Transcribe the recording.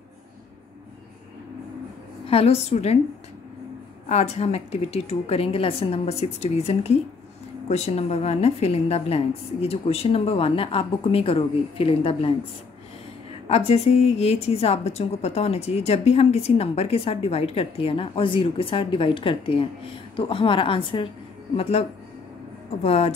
Hello student, आज हम activity 2 करेंगे lesson number 6 division की। क्वेश्चन नंबर 1 है fill in the blanks. ये जो क्वेश्चन नंबर 1 है आप बुक में करोगे fill in the blanks. अब जैसे ये चीज़ आप बच्चों को पता होना चाहिए, जब भी हम किसी नंबर के साथ डिवाइड करते हैं ना और ज़ीरो के साथ डिवाइड करते हैं तो हमारा आंसर मतलब।